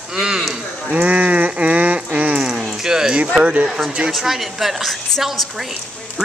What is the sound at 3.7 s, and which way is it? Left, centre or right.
A woman's voice, centre.